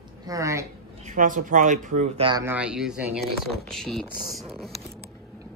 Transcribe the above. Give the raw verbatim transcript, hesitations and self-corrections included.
Alright, should also probably prove that I'm not using any sort of cheats.